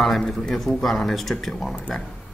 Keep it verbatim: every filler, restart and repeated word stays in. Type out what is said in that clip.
လိုက်မယ်ဆို in full color နဲ့ strip ဖြစ်သွားမှာလိုက်။